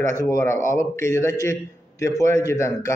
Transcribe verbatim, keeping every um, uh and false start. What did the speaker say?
Operativ olaraq alıb. Qeyd edək ki, depoya gedən.